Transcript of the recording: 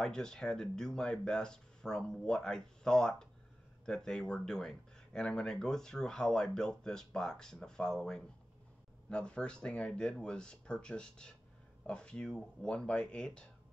I just had to do my best from what I thought that they were doing. And I'm going to go through how I built this box in the following. Now the first thing I did was purchased a few 1x8.